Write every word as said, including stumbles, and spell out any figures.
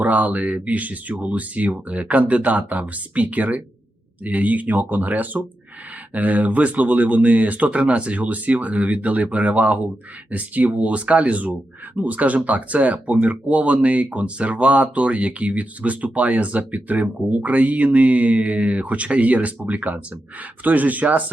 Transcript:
Обрали більшістю голосів е, кандидата в спікери е, їхнього конгресу. Е, Висловили вони сто тринадцять голосів, е, віддали перевагу Стіву Скалізу. Ну, скажімо так, це поміркований консерватор, який від-, виступає за підтримку України, хоча і є республіканцем. В той же час